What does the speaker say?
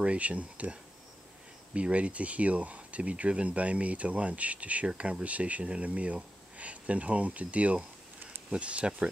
To be ready to heal, to be driven by me to lunch, to share conversation and a meal, then home to deal with separate.